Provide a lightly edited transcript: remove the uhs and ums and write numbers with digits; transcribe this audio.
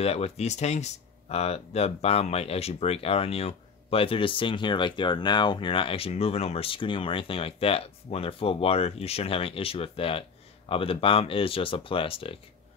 That with these tanks, the bottom might actually break out on you. But if they're just sitting here like they are now, you're not actually moving them or scooting them or anything like that when they're full of water, you shouldn't have any issue with that. But the bottom is just a plastic.